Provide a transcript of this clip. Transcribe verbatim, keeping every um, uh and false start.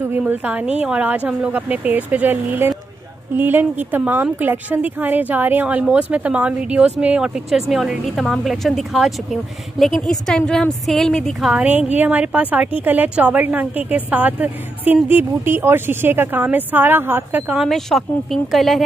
Ruby मुल्तानी और आज हम लोग अपने पेज पे जो है लीलन लीलन की तमाम कलेक्शन दिखाने जा रहे हैं। ऑलमोस्ट मैं तमाम वीडियोस में और पिक्चर्स में ऑलरेडी तमाम कलेक्शन दिखा चुकी हूँ, लेकिन इस टाइम जो है हम सेल में दिखा रहे हैं। ये हमारे पास आर्टिकल है चावल टांके के साथ सिंधी बूटी और शीशे का काम है, सारा हाथ का काम है, shocking pink colour है।